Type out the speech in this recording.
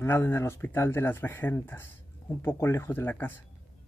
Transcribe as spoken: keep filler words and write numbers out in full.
En el Hospital de las Regentas, un poco lejos de la casa.